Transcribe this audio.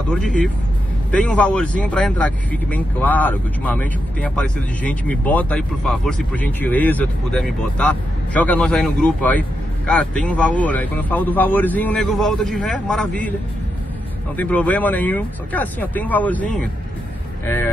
De rifle. Tem um valorzinho para entrar, que fique bem claro, que ultimamente o que tem aparecido de gente, me bota aí por favor, se por gentileza tu puder me botar, joga nós aí no grupo aí. Cara, tem um valor aí. Quando eu falo do valorzinho, o nego volta de ré, maravilha. Não tem problema nenhum. Só que assim, ó, tem um valorzinho.